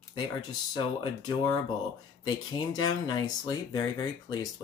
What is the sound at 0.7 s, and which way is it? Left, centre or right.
Speech, centre.